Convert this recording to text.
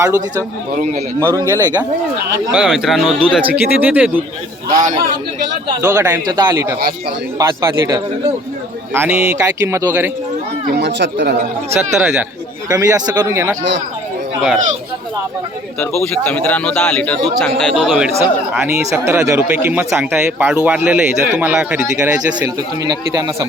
पाडू तिचं? मरून गेलं. मरून गेलंय का? बघा मित्रांनो, दुधाचे किती देते दूध? 10 लिटर. दोघं टाइमचं 10 लिटर, 5-5 लिटर. आणि काय किंमत वगैरे? किंमत 70,000. 70,000. कमी जास्त करून घ्या ना. बरं, तर बघू शकता मित्रांनो, 10 लिटर दूध सांगताय दोघं वेळचं आणि 70,000 रुपये किंमत सांगताय. पाडू वाढलेलं आहे. जर तुम्हाला खरेदी करायची असेल तर तुम्ही नक्की त्यांना.